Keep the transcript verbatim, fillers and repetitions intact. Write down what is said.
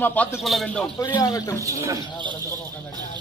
பார்த்துக் கொள்ள வேண்டும். அப்படியே ஆகட்டும்.